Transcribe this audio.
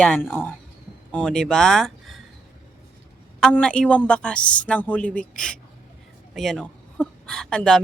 Yan, oh. Oh, di ba? Ang naiwang bakas ng Holy Week. Ayan, oh. Ang dami.